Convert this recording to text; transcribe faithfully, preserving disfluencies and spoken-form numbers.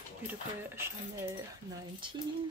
Beautiful Chanel nineteen.